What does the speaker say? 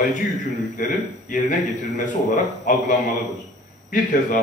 Yükümlülüklerin yerine getirilmesi olarak algılanmalıdır. Bir kez daha.